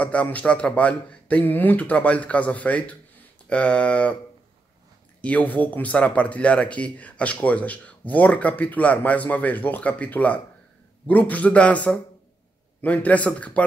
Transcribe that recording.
a mostrar trabalho, tem muito trabalho de casa feito. E eu vou começar a partilhar aqui as coisas. Vou recapitular, mais uma vez, vou recapitular. Grupos de dança, não interessa de que parte.